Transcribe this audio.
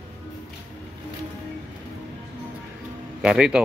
Carrito.